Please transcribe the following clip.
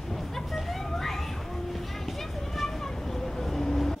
Пацаны,